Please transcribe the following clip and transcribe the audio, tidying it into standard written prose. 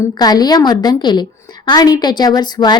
कालिया मर्दन केले आणि त्याच्यावर स्वार.